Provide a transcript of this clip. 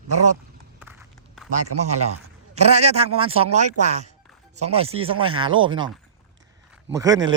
รถ มากับมาฮอดแล้ว ระยะทางประมาณ 200 กว่า 204 205 โลพี่น้อง เมื่อคืนนี่